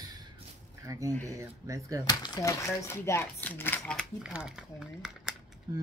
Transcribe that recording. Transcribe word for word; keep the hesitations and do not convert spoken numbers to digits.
I can't tell. Let's go. So first we got some Taki popcorn.